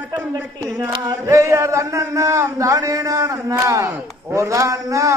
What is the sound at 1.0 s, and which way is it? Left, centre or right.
Speech, right.